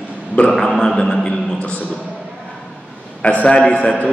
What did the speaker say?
Beramal dengan ilmu tersebut. Asalitsatu.